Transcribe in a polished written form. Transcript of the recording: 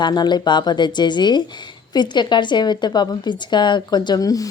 ఛానల్లో ఈ పాప తెచ్చేసి పిచ్చుక కాడ చేయబెడితే పాపం పిచ్చుక కొంచెం.